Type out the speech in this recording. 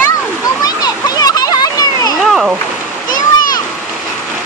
No, go in it. Put your head under it. No. Do it.